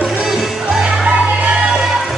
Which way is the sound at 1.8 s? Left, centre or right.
Centre.